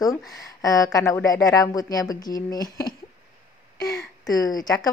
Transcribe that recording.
Karena udah ada rambutnya begini. Tuh, cakep.